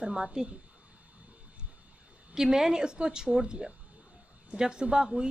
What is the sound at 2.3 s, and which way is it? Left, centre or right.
A woman's voice, centre.